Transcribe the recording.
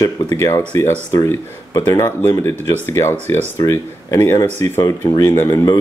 With the Galaxy S3, but they're not limited to just the Galaxy S3. Any NFC phone can read them, and most